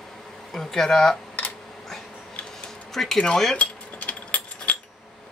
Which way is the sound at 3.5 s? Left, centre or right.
Left.